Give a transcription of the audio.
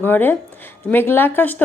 ঘরে। মেঘলা আকাশ তো।